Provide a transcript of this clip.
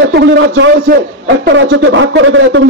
এতগুলি রাজ্য হয়েছে, একটা রাজ্যকে ভাগ করে করে এতগুলি।